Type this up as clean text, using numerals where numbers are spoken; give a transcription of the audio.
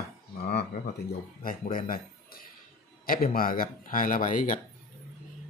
Đó, rất là tiện dụng. Đây model đây, FM-207-